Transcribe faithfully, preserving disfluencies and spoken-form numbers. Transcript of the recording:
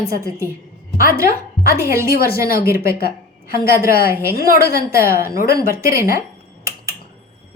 ಅನ್ಸತೈತಿ. ಆದ್ರ ಅದು healthy version ಆಗಿರ್ಬೇಕು. ಹಂಗಾದ್ರ ಹೆಂಗೆ ಮಾಡೋದಂತ ನೋಡೋಣ ಬರ್ತೀರೇನ?